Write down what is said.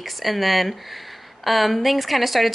And then things kind of started